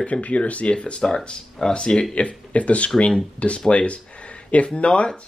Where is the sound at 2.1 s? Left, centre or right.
Left.